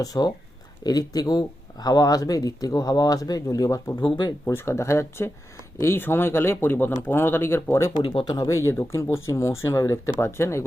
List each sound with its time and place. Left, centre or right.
0.0 s speech: left
4.4 s speech: left
7.9 s speech: left